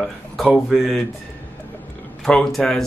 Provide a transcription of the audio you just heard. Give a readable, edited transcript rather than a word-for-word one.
COVID protests.